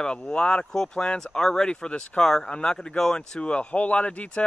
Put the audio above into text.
I have a lot of cool plans already for this car. I'm not going to go into a whole lot of detail.